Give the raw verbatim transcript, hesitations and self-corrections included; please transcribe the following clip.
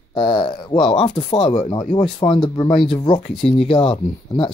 Uh, well, after firework night, you always find the remains of rockets in your garden, and that's